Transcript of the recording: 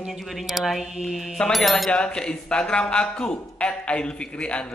Juga dinyalain. Sama jalan-jalan ke Instagram aku @aidilfikri_